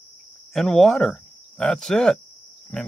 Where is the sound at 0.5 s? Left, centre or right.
Centre.